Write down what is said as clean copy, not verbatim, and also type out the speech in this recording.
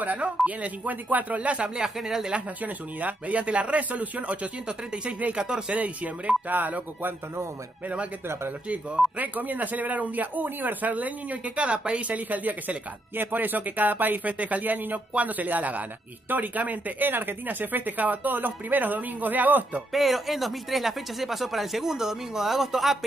¿No? Y en el 54, la Asamblea General de las Naciones Unidas, mediante la Resolución 836 del 14 de diciembre, ya loco, cuántos números, menos mal que esto era para los chicos, recomienda celebrar un día universal del niño y que cada país elija el día que se le cante. Y es por eso que cada país festeja el Día del Niño cuando se le da la gana. Históricamente, en Argentina se festejaba todos los primeros domingos de agosto, pero en 2003 la fecha se pasó para el segundo domingo de agosto a